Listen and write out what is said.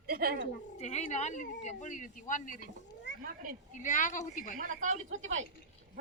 ते है ना आणली होती त्या बळीने ती वाननेरी. ती लय आगा होती बाई. मला चावलीच होती बाई.